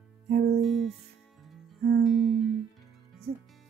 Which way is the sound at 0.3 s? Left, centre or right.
Right.